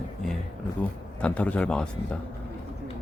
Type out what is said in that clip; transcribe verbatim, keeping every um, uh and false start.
예, 그래도 단타로 잘 막았습니다.